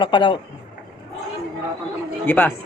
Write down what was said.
Pa daw. Sige pa.